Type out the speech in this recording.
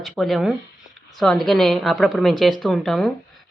మర్చిపోలేము. సో అందుకనే అప్పుడప్పుడు మేము చేస్తూ ఉంటాము.